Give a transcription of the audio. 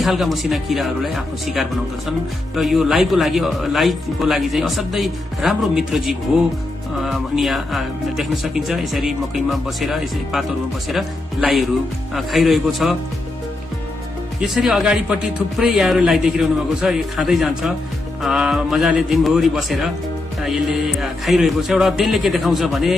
खालका मसिना किराहरूलाई आफ्नो शिकार बनाउँदछन् र यो लाइको लागि चाहिँ असाध्यै राम्रो मित्र जीव हो भन्ने यहाँ देख्न सकिन्छ। यसरी मकैमा बसेर, यसरी पातहरूमा बसेर लाईहरू खाइरहेको छ। यसरी अगाडिपट्टि थुप्रै यहाँहरू लाई देखिरहनु भएको छ। यो खाँदै जान्छ, मजाले दिनभरि बसेर यसले खाइरहेको छ। एउटा अध्ययनले के देखाउँछ भने।